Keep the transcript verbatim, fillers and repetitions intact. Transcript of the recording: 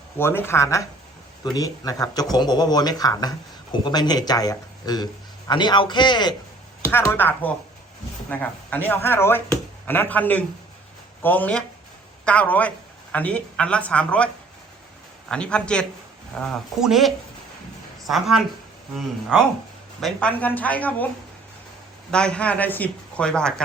วอยไม่ขาดนะ ตัวนี้นะครับเจ้าของบอกว่าวอยไม่ขาดนะ ผมก็ไม่แน่ใจอ่ะเอออันนี้เอาแค่ ห้าร้อย บาทพอ นะครับ อันนี้เอา ห้าร้อย อันนั้นพันหนึ่ง กองเนี้ย เก้าร้อย อันนี้อันละ สามร้อย อันนี้พันเจ็ดคู่นี้ สามพันอืมเอาแบ่งปันกันใช้ครับผม ได้ ห้า ได้ สิบคอยบากกัน